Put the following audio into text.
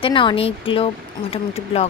না অনেকগুলো মোটামুটি ব্লগ।